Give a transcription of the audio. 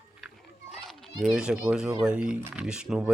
જોઈ શકો છો ભાઈ, વિષ્ણુભાઈ.